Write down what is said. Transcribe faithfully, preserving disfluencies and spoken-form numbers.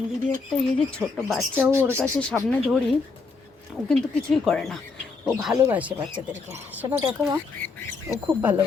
যদি একটা ইয়ে যে ছোটো বাচ্চাও ওর কাছে সামনে ধরি, ও কিন্তু কিছুই করে না, ও ভালোবাসে বাচ্চাদেরকে। সেটা দেখো মা, ও খুব ভালো।